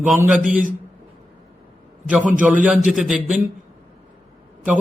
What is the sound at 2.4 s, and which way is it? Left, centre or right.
Speech, centre.